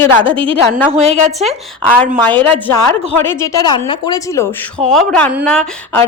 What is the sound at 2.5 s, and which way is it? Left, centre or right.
Speech, centre.